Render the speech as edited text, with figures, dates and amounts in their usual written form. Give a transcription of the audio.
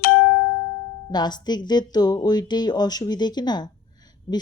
নাস্তিকদের তো ওইটাই অসুবিধে কি না?